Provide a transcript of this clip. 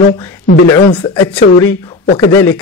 بالعنف الثوري وكذلك.